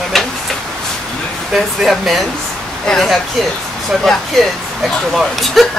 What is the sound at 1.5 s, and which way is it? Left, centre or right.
Speech, centre.